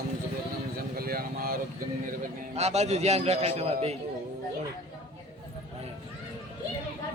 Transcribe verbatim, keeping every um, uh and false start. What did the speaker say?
સુવર્ણમ જન કલ્યાણમ આરોગ્યમ નિર્વિઘ્ને. આ બાજુ ધ્યાન રખાય તમારે બે. થોડુંક.